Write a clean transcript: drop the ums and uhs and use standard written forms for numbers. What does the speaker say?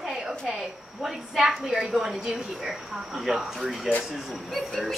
Okay. What exactly are you going to do here? You got three guesses, and the first.